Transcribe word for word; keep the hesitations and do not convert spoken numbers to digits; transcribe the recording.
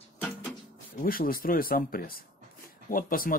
Вышел из строя сам пресс. Вот посмотрите.